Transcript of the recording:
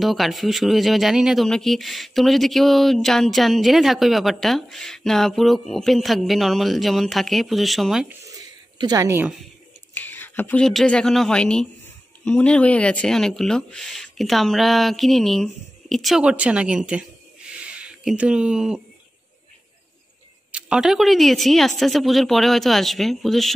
Curfew শুরু হয়ে যাবে, জানি না। তোমরা যদি কেউ জেনে থাকো এই ব্যাপারটা, না পুরো ওপেন থাকবে নর্মাল যেমন থাকে পুজোর সময়, একটু জানিও। আর পুজোর ড্রেস এখনও হয়নি, মনের হয়ে গেছে অনেকগুলো, কিন্তু আমরা কিনিনি, ইচ্ছেও করছে না কিনতে, কিন্তু অর্ডার করে দিয়েছি, আস্তে আস্তে পুজোর পরে হয়তো আসবে। পুজোর।